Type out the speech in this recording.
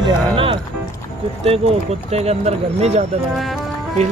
है ना कुत्ते को, कुत्ते के अंदर गर्मी ज्यादा है।